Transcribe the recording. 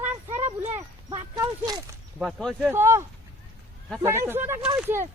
আর সারা বলে ভাত খাওয়াইছে। ভাত খাওয়াইছে? ও। মাংস দেখা হয়েছে।